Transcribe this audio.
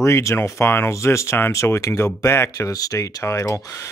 Regional finals this time so we can go back to the state title.